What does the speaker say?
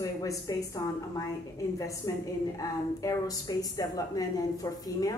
It was based on my investment in aerospace development and for female.